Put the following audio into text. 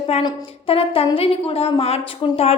చెప్పాను, తన తండ్రిని కూడా మార్చుకుంటాడు.